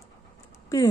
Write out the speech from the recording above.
Bir.